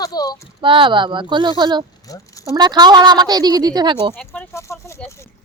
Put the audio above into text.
বাহ বাহ বাহ, খোলো খোলো, তোমরা খাও আর আমাকে এদিকে দিতে থাকো। একবারে সব ফল খেলে গ্যাস।